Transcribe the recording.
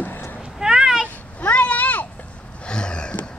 Hi.